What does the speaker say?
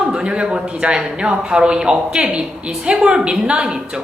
눈여겨본 디자인은요, 바로 이 어깨 밑, 이 쇄골 밑라인 있죠.